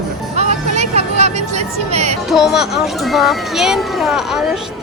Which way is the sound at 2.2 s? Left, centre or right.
Centre.